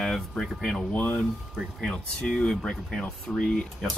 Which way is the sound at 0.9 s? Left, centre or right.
Left.